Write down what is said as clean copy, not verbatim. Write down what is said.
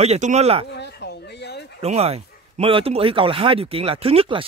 Bởi vậy tôi nói là đúng rồi. Mới tôi yêu cầu là hai điều kiện, là thứ nhất là.